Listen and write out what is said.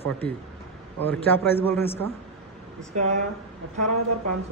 40। और क्या प्राइस बोल रहे हैं इसका? इसका 18,500।